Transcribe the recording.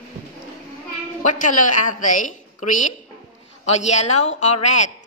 What color are they? Green or yellow or red?